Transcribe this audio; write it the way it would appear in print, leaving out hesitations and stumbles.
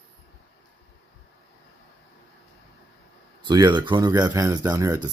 So yeah, the chronograph hand is down here at the